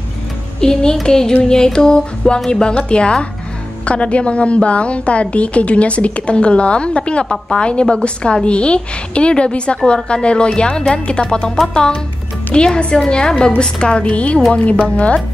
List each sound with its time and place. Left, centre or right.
0.6 s music: left
2.6 s a woman's voice: left
11.7 s music: left
13.6 s a woman's voice: left